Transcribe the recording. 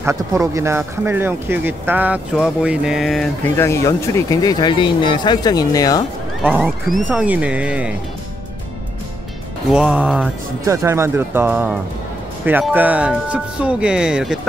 Dart frog이나 카멜레온 키우기 딱 좋아 보이는 굉장히 연출이 굉장히 잘 돼 있는 사육장이 있네요. 아, 금상이네. 와, 진짜 잘 만들었다. 그 약간 숲속에 이렇게.